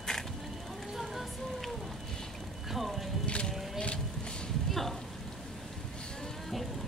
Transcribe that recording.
かわいいね。